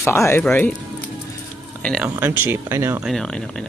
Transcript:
5, right? I know, I'm cheap. I know, I know, I know, I know.